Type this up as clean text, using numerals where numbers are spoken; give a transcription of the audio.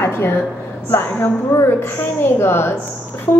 夏天晚上不是开那个风。